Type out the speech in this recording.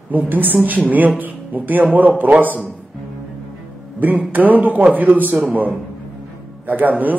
Não tem sentimento, não tem amor ao próximo. Brincando com a vida do ser humano. A ganância.